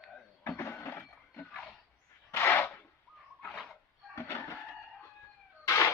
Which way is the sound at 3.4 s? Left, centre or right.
Centre.